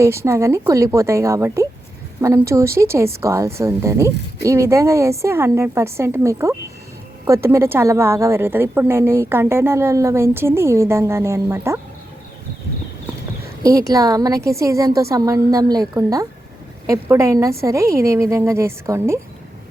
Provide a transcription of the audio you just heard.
వేసినా కానీ కుళ్ళిపోతాయి కాబట్టి మనం చూసి చేసుకోవాల్సి ఉంటుంది. ఈ విధంగా చేస్తే 100% మీకు కొత్తిమీర చాలా బాగా పెరుగుతుంది. ఇప్పుడు నేను ఈ కంటైనర్లలో పెంచింది ఈ విధంగానే అనమాట. ఇట్లా మనకి సీజన్తో సంబంధం లేకుండా ఎప్పుడైనా సరే ఇదే విధంగా చేసుకోండి.